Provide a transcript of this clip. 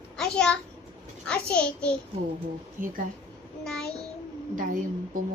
अशा असे येते. हो, हे काय? नाही. डाळिंब.